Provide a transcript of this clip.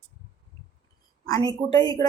आणि कुठेही इकडं.